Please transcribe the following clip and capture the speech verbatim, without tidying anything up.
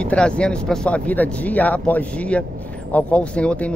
Trazendo isso para sua vida dia após dia, ao qual o Senhor tem